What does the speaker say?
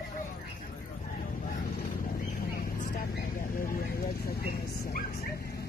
Stop by that lady in red, for goodness sake.